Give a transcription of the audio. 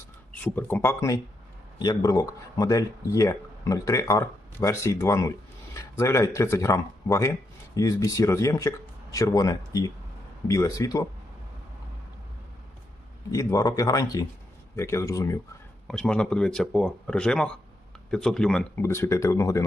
Супер компактний, як брелок. Модель E03R версії 2.0. Заявляють 30 грам ваги, USB-C роз'ємчик, червоне і біле світло. І 2 роки гарантії, як я зрозумів. Ось можна подивитися по режимах. 500 люмен буде світити 1 годину.